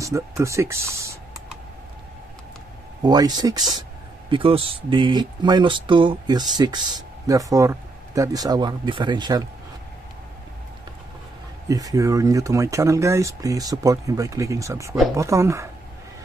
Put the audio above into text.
To 6. Why 6? Because the 8 minus 2 is 6. Therefore, that is our differential. If you're new to my channel guys, please support me by clicking subscribe button.